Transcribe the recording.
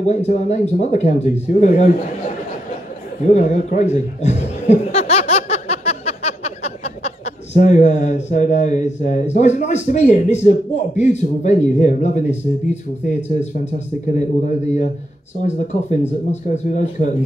Wait until I name some other counties. You're going to go crazy. So no, it's nice to be here. And this is what a beautiful venue here. I'm loving this beautiful theatre. It's fantastic, isn't it? Although the size of the coffins that must go through those curtains.